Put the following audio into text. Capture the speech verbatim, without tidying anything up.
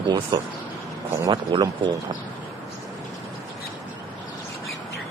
โบสถ ของวัดหัวลำโพงครับ